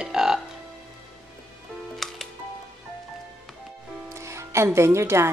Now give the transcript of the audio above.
Up. And then you're done.